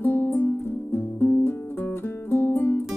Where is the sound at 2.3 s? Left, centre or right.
Left.